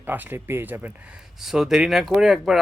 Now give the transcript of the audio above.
আসলে পেয়ে যাবেন। সো দেরি না করে একবার।